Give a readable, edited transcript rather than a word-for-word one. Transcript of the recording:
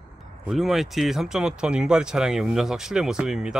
올뉴 마이티 3.5톤 윙바디 차량의 운전석 실내 모습입니다.